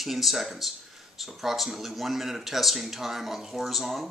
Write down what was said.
Seconds. So approximately 1 minute of testing time on the horizontal.